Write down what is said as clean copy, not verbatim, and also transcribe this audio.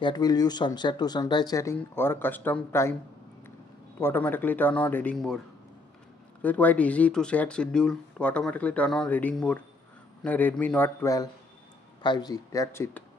That will use sunset to sunrise setting or custom time to automatically turn on reading mode. So it's quite easy to set schedule to automatically turn on reading mode on a Redmi Note 12 5G. That's it.